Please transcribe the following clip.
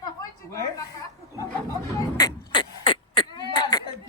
वय?